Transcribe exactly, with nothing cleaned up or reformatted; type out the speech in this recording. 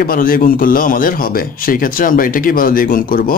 বারো দিয়ে গুণ করলেও আমাদের হবে, সেই ক্ষেত্রে আমরা এটাকে বারো দিয়ে গুণ করব।